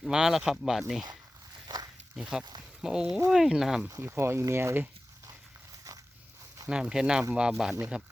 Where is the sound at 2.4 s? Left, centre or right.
Right.